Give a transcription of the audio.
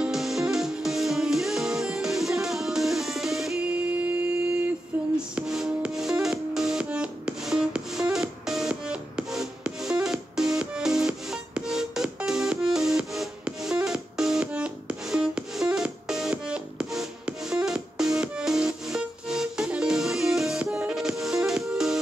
For you and I were safe and sound. And we go slow.